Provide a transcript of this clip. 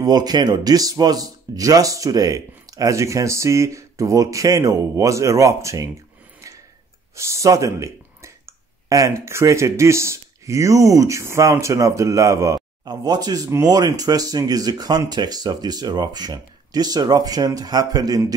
Volcano. This was just today. As you can see, the volcano was erupting suddenly and created this huge fountain of the lava. And what is more interesting is the context of this eruption. This eruption happened in